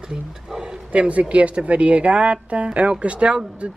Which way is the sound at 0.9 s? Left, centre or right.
Right.